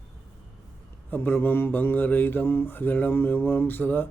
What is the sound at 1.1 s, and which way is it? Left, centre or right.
Speech, left.